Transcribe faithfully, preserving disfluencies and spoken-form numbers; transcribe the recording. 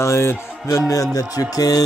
That you can.